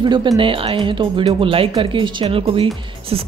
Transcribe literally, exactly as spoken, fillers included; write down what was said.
Video पे नए आए हैं तो वीडियो को लाइक करके इस चैनल को भी सब्सक्राइब।